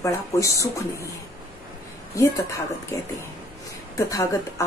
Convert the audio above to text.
बड़ा कोई सुख नहीं है। ये तथागत कहते हैं। तथागत।